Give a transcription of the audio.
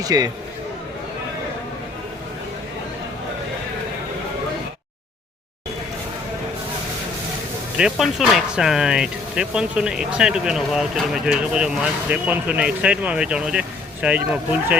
છે. 5361, 5361 રૂપિયાનો ભાવ છે. તમે જોઈ શકો છો, માલ 5361માં વેચાણો છે. સાઇઝમાં ફૂલ સાઇઝ.